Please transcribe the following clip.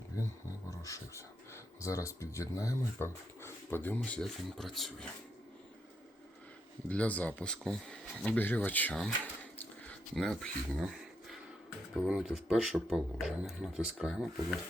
Він не ворушився. Зараз під'єднаємо і подивимося, як він працює. Для запуску обігрівача необхідно повернути в перше положення. Натискаємо, повертаємо.